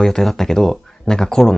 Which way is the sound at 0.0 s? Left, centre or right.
Centre.